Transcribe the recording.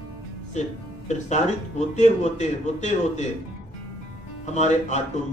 से प्रसारित होते होते होते होते हमारे।